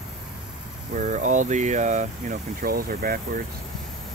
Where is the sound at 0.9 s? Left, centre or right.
Right.